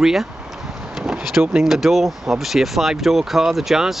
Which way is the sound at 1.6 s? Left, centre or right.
Centre.